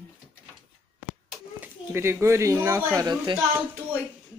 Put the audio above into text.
Григорий на карате.